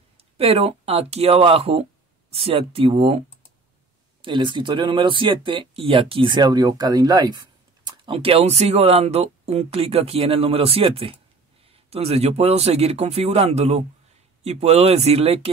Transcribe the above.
Pero aquí abajo se activó el escritorio número 7 y aquí se abrió Kdenlive. Aunque aún sigo dando un clic aquí en el número 7. Entonces yo puedo seguir configurándolo y puedo decirle que